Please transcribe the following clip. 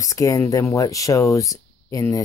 Skin than what shows in this.